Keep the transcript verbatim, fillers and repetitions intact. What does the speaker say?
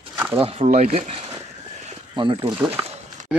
അതാ ഫുള്ളായിട്ട് മണ്ണിട്ട് കൊടുത്തു. ഇനി.